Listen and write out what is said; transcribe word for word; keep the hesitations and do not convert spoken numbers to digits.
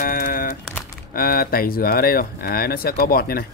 à, tẩy rửa ở đây rồi. Đấy, nó sẽ có bọt như này.